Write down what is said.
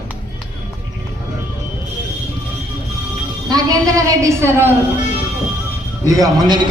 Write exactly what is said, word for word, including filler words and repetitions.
Nagendra Reddy sir ಅವರು. ಈಗ ಮುಂದಿನ.